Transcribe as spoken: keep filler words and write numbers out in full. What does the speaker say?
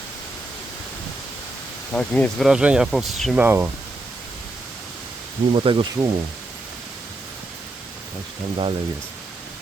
Tak mnie z wrażenia powstrzymało. Mimo tego szumu. Coś tam dalej jest.